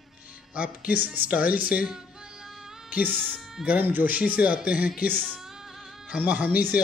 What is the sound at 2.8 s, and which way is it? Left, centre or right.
Speech, right.